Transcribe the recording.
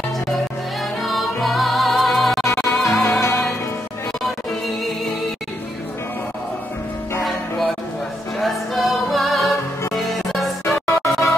Better than a rhyme. For here you are, and what was just a word is a story.